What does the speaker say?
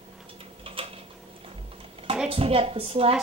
Next we got the Slash.